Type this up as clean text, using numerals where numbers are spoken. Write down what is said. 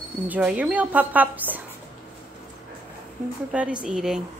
Enjoy your meal, pup pups. Everybody's eating.